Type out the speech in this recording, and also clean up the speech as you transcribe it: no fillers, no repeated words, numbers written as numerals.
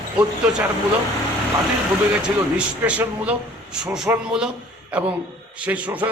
অত্যাচারমূলক, পার্টির ভূমিকা ছিল নিষ্পেষণমূলক, শোষণমূলক এবং সেই শোষণ।